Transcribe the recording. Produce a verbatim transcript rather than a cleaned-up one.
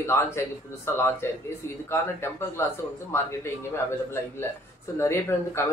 Launch ஆயிருக்கு, புதுசாக launch ஆயிருக்கு. ஸோ இதுக்கான டெம்பர் கிளாஸ் வந்து மார்க்கெட்டில் எங்கேயுமே அவைலபிளாக இல்லை. ஸோ நிறைய பேர் வந்து கமெண்ட்.